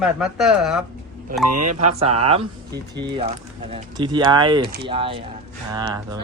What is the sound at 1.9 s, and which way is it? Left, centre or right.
Speech, centre.